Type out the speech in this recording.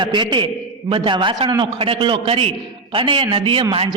પેટે બધા વાસણનો ખડકલો કરી અને એ નદીએ માંજ.